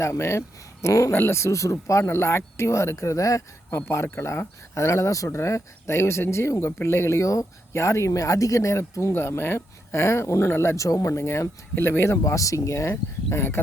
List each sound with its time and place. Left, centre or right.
0.0 s speech: left
3.7 s speech: left
12.2 s speech: left